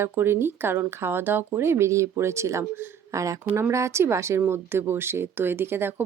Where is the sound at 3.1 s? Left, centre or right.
Right.